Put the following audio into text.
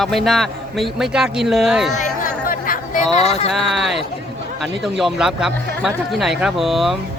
ไม่น่าไม่กล้ากินเลย เหมือนคนทำเลย อ๋อใช่ อันนี้ต้องยอมรับครับ มาจากที่ไหนครับผม?